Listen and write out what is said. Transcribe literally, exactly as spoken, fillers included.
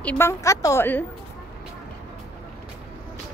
Ibang katol.